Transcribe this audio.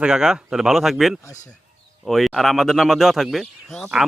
কাকা, তাহলে ভালো থাকবেন। আচ্ছা। ওই আর আমাদের নাম্বার দেওয়া থাকবে।